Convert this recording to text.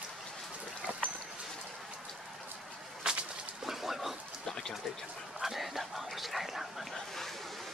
មួយមួយបង ដាក់ចោលទៅចឹង។ អត់ទេដាក់មកវាឆ្អែតឡើងបាន។